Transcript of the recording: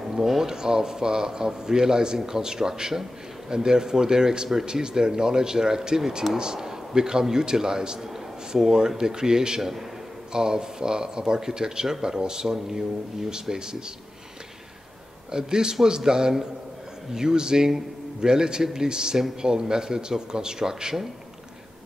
Mode of realizing construction, and therefore their expertise, their knowledge, their activities become utilized for the creation of architecture, but also new spaces. This was done using relatively simple methods of construction.